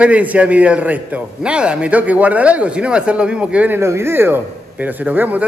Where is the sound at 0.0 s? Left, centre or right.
Centre.